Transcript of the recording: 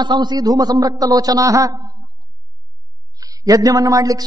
ಸಂಸಿ ಧೂಮ ಸಂರಕ್ತ ಲೋಚನಾಹ. ಯಜ್ಞವನ್ನು ಮಾಡ್ಲಿಕ್ಕೆ.